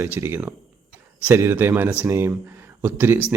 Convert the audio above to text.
ആശ്രയിച്ചിരിക്കുന്നു. ശരീരത്തെയും മനസ്സിനെയും ഒത്തിരി.